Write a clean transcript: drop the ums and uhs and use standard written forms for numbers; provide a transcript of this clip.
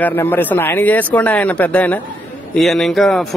గారి నెంబర్ ఇస్తాను, ఆయన చేసుకోండి, ఆయన పెద్ద ఆయన. ఈయన ఇంకా.